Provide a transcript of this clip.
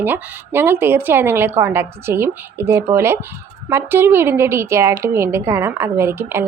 ഞങ്ങൾ തീർച്ചയായും നിങ്ങളെ കോൺടാക്റ്റ് ചെയ്യും. ഇതേപോലെ മറ്റൊരു വീടിന്റെ ഡീറ്റെയിൽ ആയിട്ട് വീണ്ടും കാണാം. അതുവരേക്കും.